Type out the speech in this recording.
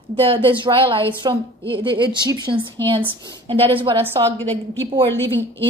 the Israelites from the Egyptians' hands. And that is what I saw, that people were living.